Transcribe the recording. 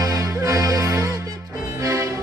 (no speech)